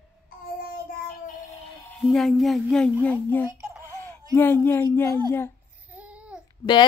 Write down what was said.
Nya nya nya nya nya. Nya nya nya nya.